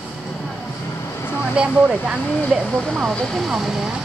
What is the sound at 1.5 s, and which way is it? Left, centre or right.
Speech, centre.